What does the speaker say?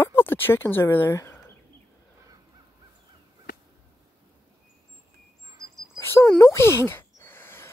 What about the chickens over there? They're so annoying.